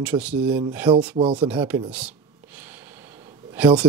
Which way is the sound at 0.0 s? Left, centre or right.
Centre.